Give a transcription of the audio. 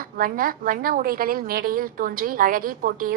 வண்ண வண்ண உடைகளில் மேடையில் தோன்றி அழகி போட்டியில்.